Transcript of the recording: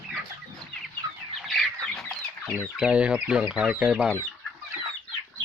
นี่ไก่ครับ เลี้ยงขายไก่บ้าน